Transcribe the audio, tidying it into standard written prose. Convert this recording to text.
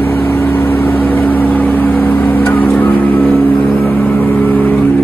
(no speech)